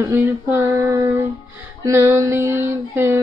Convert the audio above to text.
Me to fly. No need.